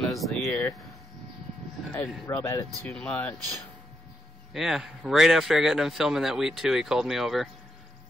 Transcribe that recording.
Knows the year. I didn't rub at it too much. Yeah, right after I got done filming that wheat too, he called me over.